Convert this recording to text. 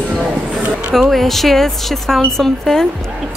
Oh, here she is. She's found something.